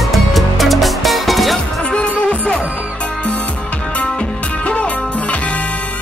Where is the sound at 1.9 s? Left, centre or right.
Left.